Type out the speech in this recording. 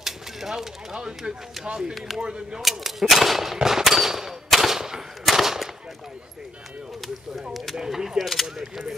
How does it cost any more than normal? And then we get them when they come in.